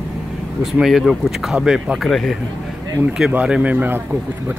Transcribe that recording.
उसमें ये जो कुछ खाबे पक रहे हैं उनके बारे में मैं आपको कुछ बता।